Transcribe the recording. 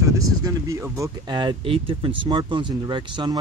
So this is going to be a look at 8 different smartphones in direct sunlight.